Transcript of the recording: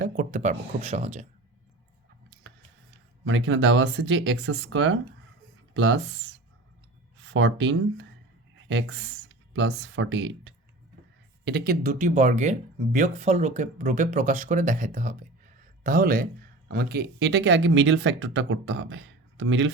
করতে পারবো খুব সহজে। মানে এখানে দেওয়া আছে যে x square plus 14 x plus 48, এটাকে দুটি বর্গের বিয়োগফল রূপে প্রকাশ করে দেখাইতে হবে। তাহলে আমাকে এটাকে আগে মিডল ফ্যাক্টরটা করতে হবে। তো মিডল